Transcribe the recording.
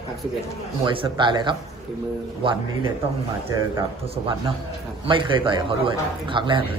61 มวยสไตล์อะไรครับ ฝีมือ วันนี้เลยต้องมาเจอกับทศวรรษเนาะ ครับ ไม่เคยต่อยกับเขาด้วย ครั้งแรกเลย